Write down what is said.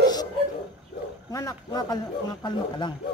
Nga kalma ka lang.